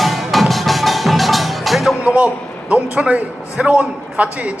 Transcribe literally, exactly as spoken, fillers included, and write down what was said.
세종농업 농촌의 새로운 가치.